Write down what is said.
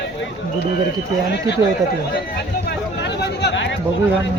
दूध वगैरे किती आहे आणि किती येतात ते बघूया.